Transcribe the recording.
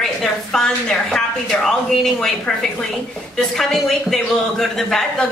They're fun, they're happy, they're all gaining weight perfectly. This coming week, they will go to the vet. They'll